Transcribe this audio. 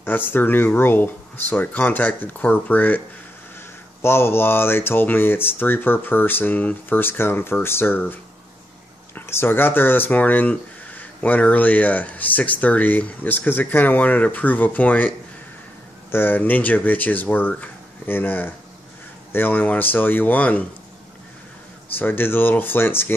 That's their new rule. So I contacted corporate, blah, blah, blah. They told me it's 3 per person, first come, first serve. So I got there this morning, went early, 6:30, just because I kind of wanted to prove a point. The ninja bitches work, and they only want to sell you one. So I did the little flint scan.